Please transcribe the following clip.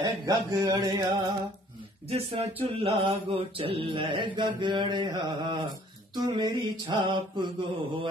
गगड़िया, जिस तरह चूल्हा गो चले गगड़िया, तू मेरी छाप गो।